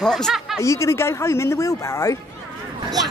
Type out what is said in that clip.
Pops, are you going to go home in the wheelbarrow? Yeah.